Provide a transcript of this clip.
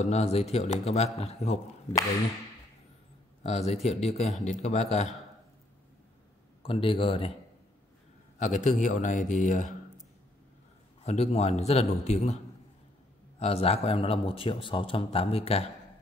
Nó giới thiệu đến các bác cái hộp để đây nhé. Giới thiệu đi đến các bác con DG này. Cái thương hiệu này thì ở nước ngoài rất là nổi tiếng rồi. Giá của em nó là 1.680.000.